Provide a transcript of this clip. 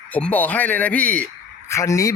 ผมบอกให้เลยนะพี่ คันนี้